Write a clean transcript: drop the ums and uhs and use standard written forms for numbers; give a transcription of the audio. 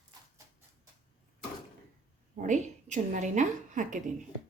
ನೋಡಿ, ಚುನ್ಮರಿನ ಹಾಕಿದ್ದೀನಿ.